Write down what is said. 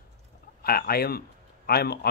I'm